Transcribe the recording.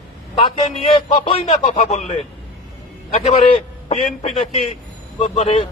তাকে নিয়ে কতই না কথা বললেন, একেবারে বিএনপি নাকি মানে।